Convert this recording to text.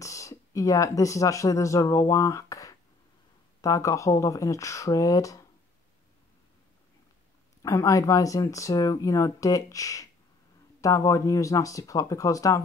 Yeah, this is actually the Zoroark that I got hold of in a trade. I advised him to, you know, ditch Dark Void and use Nasty Plot, because Dark